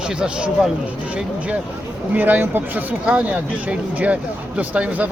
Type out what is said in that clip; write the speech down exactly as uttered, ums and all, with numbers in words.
Się zaszczuwa ludzi. Dzisiaj ludzie umierają po przesłuchaniach, dzisiaj ludzie dostają